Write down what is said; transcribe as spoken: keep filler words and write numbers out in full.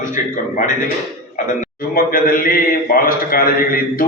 ದೃಷ್ಟಿ ಇಟ್ಕೊಂಡು ಮಾಡಿದ್ದೀವಿ ಅದನ್ನು. ಶಿವಮೊಗ್ಗದಲ್ಲಿ ಬಹಳಷ್ಟು ಕಾಲೇಜುಗಳು ಇದ್ದು.